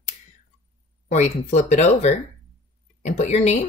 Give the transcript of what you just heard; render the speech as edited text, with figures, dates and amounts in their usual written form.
Or you can flip it over and put your name.